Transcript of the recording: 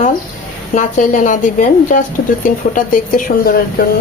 না চাইলে না দিবেন, জাস্ট 2-3 ফোঁটা দেখতে সুন্দরের জন্য।